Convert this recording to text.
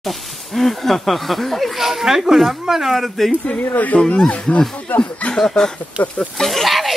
Cae con las manos ahora te hice mierda el tobillo.